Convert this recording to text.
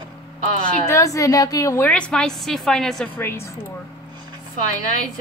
She does it, okay. Where is my Five Nights at Freddy's 4? Five Nights.